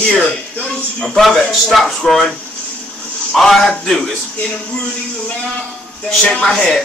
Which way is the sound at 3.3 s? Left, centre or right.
Centre.